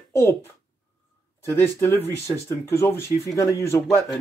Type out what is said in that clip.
Up to this delivery system, because obviously if you're going to use a weapon,